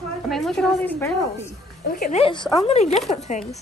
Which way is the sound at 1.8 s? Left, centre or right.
Left.